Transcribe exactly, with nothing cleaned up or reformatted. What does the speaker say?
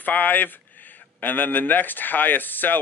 Five, and then the next highest seller.